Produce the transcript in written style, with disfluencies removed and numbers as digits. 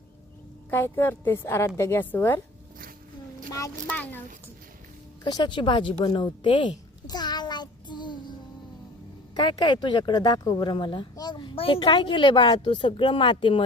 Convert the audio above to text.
काय करतेस आराध्या गॅसवर? भाजी बनवते. कशाची भाजी बनवते? झालाची. काय काय तुझ्याकडे दाखव बरं मला. हे काय केलंय बाळा तू सगळं माती?